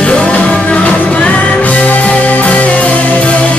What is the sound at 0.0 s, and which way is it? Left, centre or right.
Music, left.